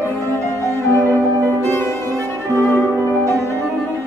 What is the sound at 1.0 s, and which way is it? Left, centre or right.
Music, right.